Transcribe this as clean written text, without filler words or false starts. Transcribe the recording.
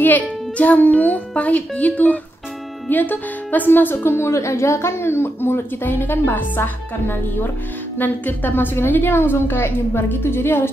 Kayak jamu pahit gitu. Dia tuh pas masuk ke mulut aja kan, mulut kita ini kan basah karena liur, dan kita masukin aja dia langsung kayak nyebar gitu. Jadi harus